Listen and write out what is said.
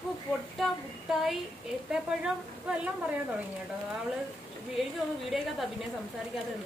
ഇപ്പൊ പൊട്ട, മുട്ടായി, ഏത്തപ്പഴം ഇപ്പൊ എല്ലാം പറയാൻ തുടങ്ങി കേട്ടോ. അവള് എനിക്ക് തോന്നുന്നു വീഡിയോക്കകത്താ പിന്നെ സംസാരിക്കാതെ.